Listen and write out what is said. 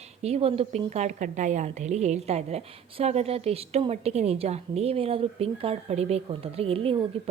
ಈ ಒಂದು pink card ಕಡ್ಡಾಯ ಅಂತ ಹೇಳಿ ಹೇಳ್ತಾ ಇದ್ದಾರೆ. ಸೊ ಹಾಗಾದರೆ ಅದು ಎಷ್ಟು ಮಟ್ಟಿಗೆ ನಿಜ? ನೀವೇನಾದರೂ ಪಿಂಕ್ ಕಾರ್ಡ್ ಪಡಿಬೇಕು ಅಂತಂದರೆ ಎಲ್ಲಿ ಹೋಗಿ?